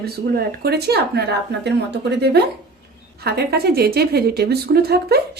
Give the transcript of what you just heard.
গুলো অ্যাড করেছি, আপনারা আপনাদের মতো করে দেবেন। হাতের কাছে যে যে ভেজিটেবলসগুলো থাকবে।